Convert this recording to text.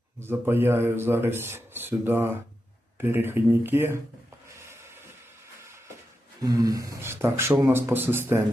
Запаяю зараз сюди перехідники. Так, що у нас по системі?